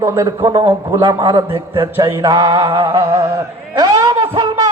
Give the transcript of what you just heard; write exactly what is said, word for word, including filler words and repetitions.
দলের কোনো গোলাম আর দেখতে চাই না। এ মুসলমান।